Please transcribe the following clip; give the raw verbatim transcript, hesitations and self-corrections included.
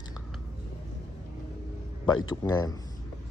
bảy mươi ngàn.